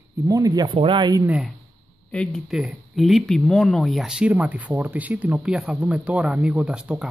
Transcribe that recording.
Η μόνη διαφορά είναι, έγκυται, λείπει μόνο η ασύρματη φόρτιση, την οποία θα δούμε τώρα ανοίγοντας το.